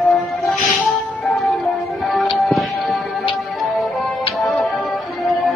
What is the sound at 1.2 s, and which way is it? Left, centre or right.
Music, centre.